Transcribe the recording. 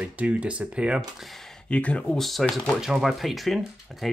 They do disappear. You can also support the channel by Patreon. Okay,